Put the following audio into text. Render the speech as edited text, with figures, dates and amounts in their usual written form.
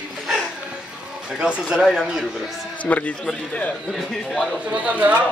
Tak se zadají na míru prostě. Smrdí, smrdí.